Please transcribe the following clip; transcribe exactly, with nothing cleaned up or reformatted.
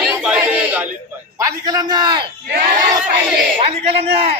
पालिकेला न्याय, पालिकेला न्याय.